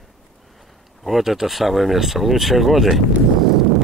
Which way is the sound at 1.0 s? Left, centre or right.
Centre.